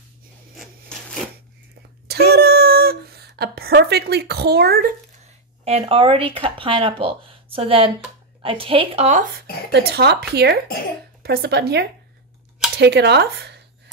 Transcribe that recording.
Ta-da! A perfectly cored and already cut pineapple. So then I take off the top here, press the button here, take it off.